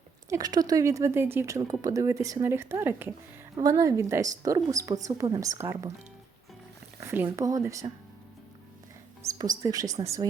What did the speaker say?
Якщо той відведе дівчинку подивитися на ліхтарики, вона віддасть торбу з поцупленим скарбом. Флінн погодився. Спустившись на свої